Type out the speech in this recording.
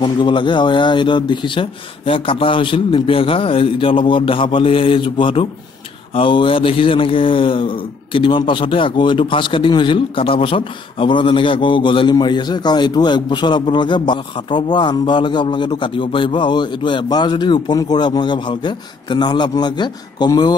কৰিব লাগে। আৰু এয়া এতিয়া দেখিছে, এয়া কাটা হৈছিল নেপিয়াৰ ঘাঁহ, এতিয়া অলপ আগত দেখা পালে এই জোপোহাটো। আৰু এয়া দেখিছে, এনেকৈ কেইদিনমান পাছতে আকৌ এইটো ফাৰ্ষ্ট কাটিং হৈছিল, কটাৰ পাছত আপোনাৰ তেনেকৈ আকৌ গজালি মাৰি আছে। কাৰণ এইটো এক বছৰত আপোনালোকে 7ৰ পৰা 8 বাৰলৈকে আপোনালোকে এইটো কাটিব পাৰিব। আৰু এইটো এবাৰ যদি ৰোপণ কৰে আপোনালোকে ভালকৈ, তেনেহ'লে আপোনালোকে কমেও